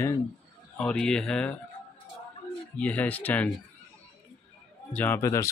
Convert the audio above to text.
और ये है स्टैंड जहाँ पे दर्शक।